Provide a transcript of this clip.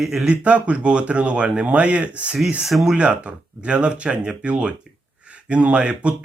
Літак учбово-тренувальний має свій симулятор для навчання пілотів. Він має